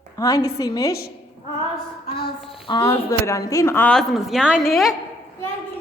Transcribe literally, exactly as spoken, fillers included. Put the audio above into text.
Hangisiymiş? Ağız. Ağız. Ağızla öğrendi değil mi? Ağzımız yani. Yani.